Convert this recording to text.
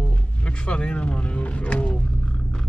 Eu te falei, né, mano? Eu